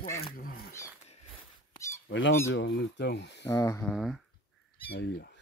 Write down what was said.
Olha lá onde estão. Aham. Aí, ó.